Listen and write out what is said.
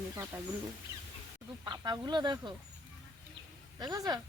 পাতাগুলো, শুধু পাতাগুলো দেখো, দেখেছো?